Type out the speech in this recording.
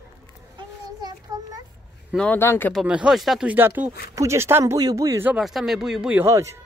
No, danke, Pommes. Chodź, tatuś da tu. Pójdziesz tam, buju, buju, zobacz, tam je buju, buju, chodź.